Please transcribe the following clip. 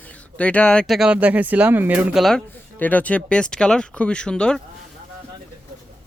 তো এটা আরেকটা কালার দেখাইছিলাম, মেরুন কালার। তো এটা হচ্ছে পেস্ট কালার, খুবই সুন্দর।